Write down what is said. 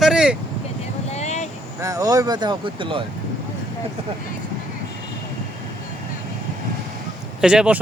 তাড়াতাড়ি। হ্যাঁ, ওই দেখো করতে লয়। এই যে বসো।